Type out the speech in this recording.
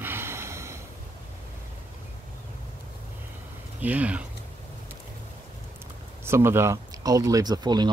Yeah. Some of the older leaves are falling